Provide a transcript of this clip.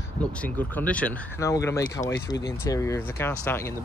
Looks in good condition. Now we're going to make our way through the interior of the car, starting in the